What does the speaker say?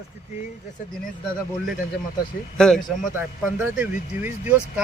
स्थिती जसं दिनेश दादा बोलले त्यांच्या मताशी मी सहमत आहे. 15 ते 20 दिवस.